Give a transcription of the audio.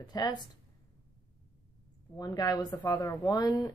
The test. One guy was the father of one,